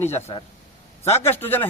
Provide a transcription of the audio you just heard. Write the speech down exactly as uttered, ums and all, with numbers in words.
ನಿಜ ಸರ್. ಸಾಕಷ್ಟು ಜನ.